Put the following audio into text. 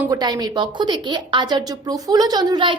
টাইমের পক্ষ থেকে আচার্য প্রফুল্ল চন্দ্র রায়।